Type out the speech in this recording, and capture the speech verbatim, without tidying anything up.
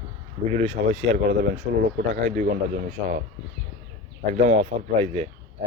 ভিডিওটি সবাই শেয়ার করে দেবেন। ষোলো লক্ষ টাকায় দুই ঘন্টা জমি সহ একদম অফার প্রাইজে।